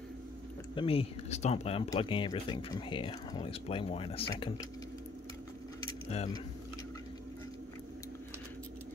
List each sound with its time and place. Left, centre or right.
0.7 s speech: centre
5.8 s keys jangling: centre